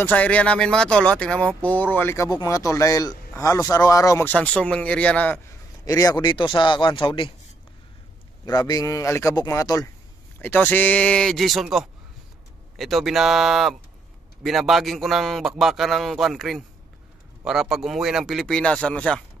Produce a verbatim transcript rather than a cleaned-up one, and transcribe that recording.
Sa area namin mga tol, oh, tingnan mo, puro alikabok mga tol dahil halos araw-araw mag-sandstorm ng area na area ko dito sa kuan Saudi. Grabing alikabok mga tol. Ito si Jason ko. Ito bina binabaging ko ng bakbakan ng kuan crane para pag umuwi ng Pilipinas ano siya,